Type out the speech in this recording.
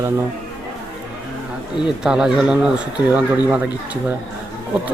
এই যে তালা ঝোলানো, সুতো ঝোলানো, দড়ি বাঁধা, গিট্টি করা, কত।